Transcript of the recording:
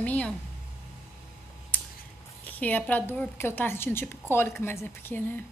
Mim, ó. Que é pra dor, porque eu tava sentindo tipo cólica, mas é porque, né?